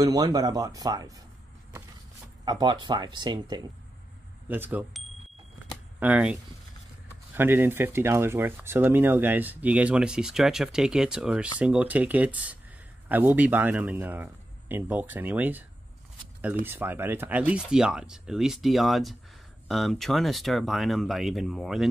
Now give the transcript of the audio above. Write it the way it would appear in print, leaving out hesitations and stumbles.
In one, but I bought five. I bought five, same thing. Let's go. All right. $150 worth. So let me know, guys. Do you guys want to see stretch of tickets or single tickets? I will be buying them in bulks anyways. At least five at a time. At least the odds. At least the odds. I'm trying to start buying them by even more than